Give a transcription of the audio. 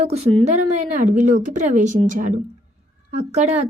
ఒక సుందరమైన అడవిలోకి ప్రవేశించాడు. అక్కడ.